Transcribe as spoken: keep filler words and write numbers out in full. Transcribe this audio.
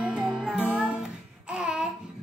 Love.